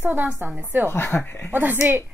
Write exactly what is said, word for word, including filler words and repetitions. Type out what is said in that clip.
相談したんですよ。はい。私。